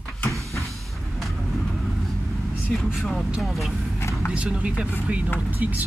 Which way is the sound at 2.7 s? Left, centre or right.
Centre.